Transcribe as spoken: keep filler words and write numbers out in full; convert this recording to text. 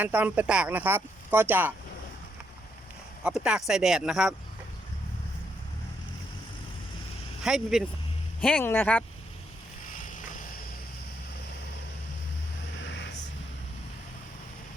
ตอนไปตากนะครับ ก็จะ เอาไปตากใส่แดดนะครับ ให้มันเป็นแห้งนะครับ